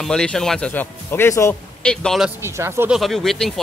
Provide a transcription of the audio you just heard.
Malaysian ones as well. Okay, so $8 each. So those of you waiting for